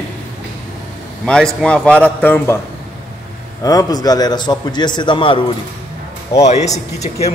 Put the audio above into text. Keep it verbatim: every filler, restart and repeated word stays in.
Mas com a vara Tamba. Ambos, galera, só podia ser da Maruri. Ó, esse kit aqui é